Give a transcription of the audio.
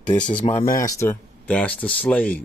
This is my master. That's the slave.